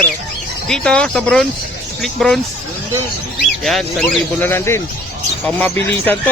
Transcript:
Dito sa bronze, split bronze. Yan, 1,000 na lang din. Pangmabilisan to.